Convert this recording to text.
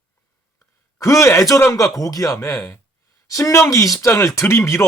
그 애절함과 고귀함에 신명기 20장을 들이밀어.